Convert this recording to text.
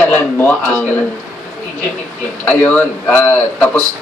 Kailan mo ang Ayun, tapos.